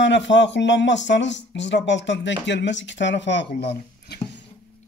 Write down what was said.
Tane fa kullanmazsanız mızrap alttan denk gelmez. İki tane fa kullanın.